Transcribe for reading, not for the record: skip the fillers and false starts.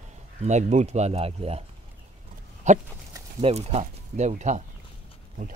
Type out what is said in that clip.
मजबूत वाला आ गया। हट, ले उठा, ले उठा। उठा।